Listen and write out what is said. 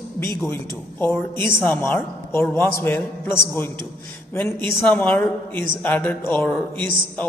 Be going to, or is, am, are, or was, were plus going to. When is, am, are is added or is.